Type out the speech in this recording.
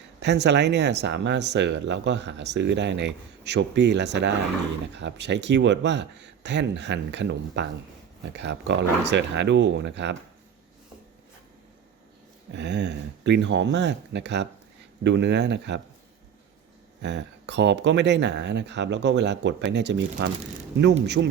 แท่นสไลด์เนี่ยสามารถ search แล้วก็หาซื้อได้ใน Shopee Lazada มีนะครับ ใช้ keyword ว่าแท่นหั่นขนมปังนะครับ ก็ลอง search หาดูนะครับ กลิ่นหอมมากนะครับ ดูเนื้อนะครับ ขอบก็ไม่ได้หนานะครับ แล้วก็เวลากดไปเนี่ยจะมีความนุ่มชุ่ม